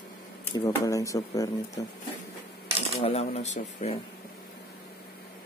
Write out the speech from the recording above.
Iba pala yung software nito. Kuha lang ako ng software.